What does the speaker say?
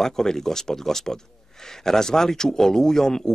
Ovako veli Gospod, Gospod. Razvalit ću olujom u